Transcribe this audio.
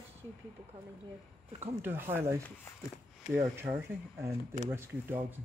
Do people come in here? They come to highlight that they are charity and they rescue dogs.